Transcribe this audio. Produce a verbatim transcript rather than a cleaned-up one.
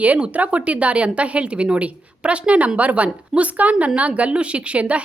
ಏನ್ ಉತ್ತರ ಕೊಟ್ಟಿದ್ದಾರೆ ಅಂತ ಹೇಳ್ತೀವಿ ನೋಡಿ. ಪ್ರಶ್ನೆ ನಂಬರ್ ಒನ್, ಮುಸ್ಕಾನ್ ನನ್ನ ಗಲ್ಲು ಶಿಕ್ಷೆಯಿಂದ.